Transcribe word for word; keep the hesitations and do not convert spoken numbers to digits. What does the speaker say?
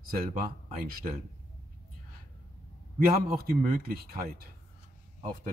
selber einstellen. Wir haben auch die Möglichkeit, auf der